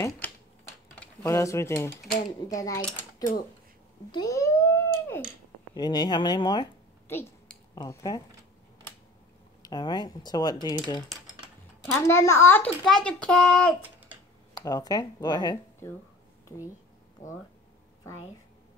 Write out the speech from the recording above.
What else we do? Then I do three. You need how many more? Three. Okay. All right. So what do you do? Count them all together, kids. Okay. Go ahead. 2, 3, 4, 5.